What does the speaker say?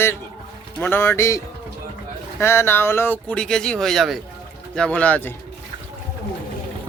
মোটামুটি হ্যাঁ, না হলেও 20 কেজি হয়ে যাবে যা ভোলা আছে।